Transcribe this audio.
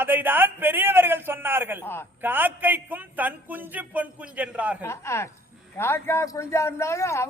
அதைதான் பெரியவர்கள் சொன்னார்கள், காக்கைக்கும் தன் குஞ்சு பொன் குஞ்சு என்றார்கள். காக்கா குஞ்சா இருந்தாலும்.